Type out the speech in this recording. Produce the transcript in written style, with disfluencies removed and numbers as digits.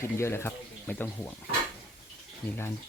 กินเยอะเลยครับ ไม่ต้องห่วง มีร้าน